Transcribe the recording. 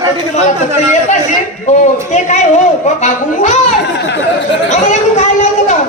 तुम्हाला फक्त येत असेल. हो, ते काय हो? काकू. आम्हाला तू खायला लावतो का?